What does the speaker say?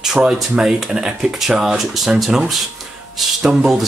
Tried to make an epic charge at the Sentinels, stumbled.